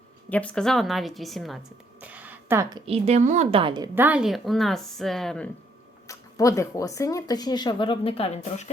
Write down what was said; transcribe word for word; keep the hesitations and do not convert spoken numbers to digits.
Я б сказала, навіть вісімнадцятий. Так, ідемо далі. Далі у нас е, подих осені, точніше, виробника він трошки.